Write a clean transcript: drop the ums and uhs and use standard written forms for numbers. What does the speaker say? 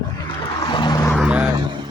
Yan.